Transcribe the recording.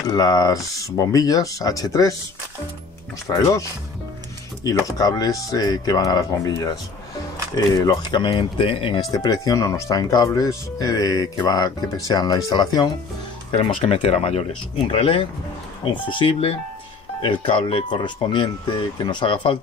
Las bombillas H3, nos trae dos, y los cables que van a las bombillas. Lógicamente en este precio no nos traen cables que sean la instalación. Tenemos que meter a mayores un relé, un fusible, el cable correspondiente que nos haga falta.